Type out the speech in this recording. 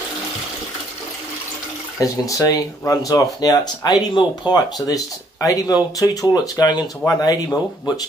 As you can see, runs off. Now it's 80mm pipe, so there's 80mm, two toilets going into one 80mm, which